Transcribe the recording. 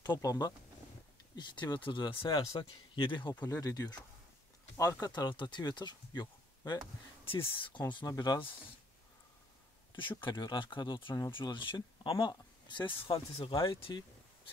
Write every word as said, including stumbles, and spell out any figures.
Toplamda iki tweeter'ı sayarsak yedi hoparlör ediyor. Arka tarafta tweeter yok ve tiz konusunda biraz düşük kalıyor arkada oturan yolcular için. Ama ses kalitesi gayet iyi.